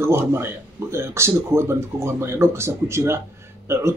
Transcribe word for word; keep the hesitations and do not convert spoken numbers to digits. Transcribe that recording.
Hormaraya qisada koowaad baan idinkaga hormaraya. Dhowr qisa ku jira.